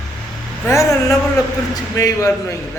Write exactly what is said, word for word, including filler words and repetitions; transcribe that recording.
வேறு லெவலில் பிரித்து மேய்வார்னு வைங்களேன்.